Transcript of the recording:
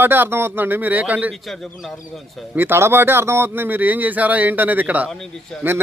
అర్థమవుతుందండి మీరు ఏ డిశ్చార్జ్ అప్పుడు నార్మల్గా ఉంది సార్. మీ తడబాటే అర్థమవుతుంది, మీరు ఏం చేశారా ఏంటనేది ఇక్కడ. Morning discharge. మీరు.